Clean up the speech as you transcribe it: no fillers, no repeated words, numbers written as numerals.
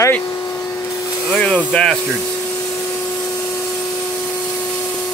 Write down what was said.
Right? Look at those bastards.